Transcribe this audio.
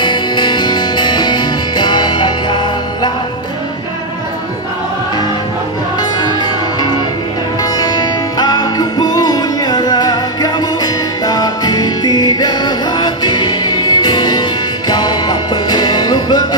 Katakanlah aku punya ragamu, tapi tidak hatimu. Kau tak perlu.